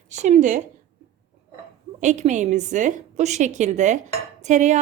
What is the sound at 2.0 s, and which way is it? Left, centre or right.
A woman's voice, right.